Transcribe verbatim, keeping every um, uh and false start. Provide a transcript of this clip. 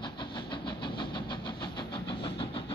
(no speech)